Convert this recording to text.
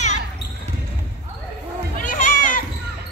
What do you have?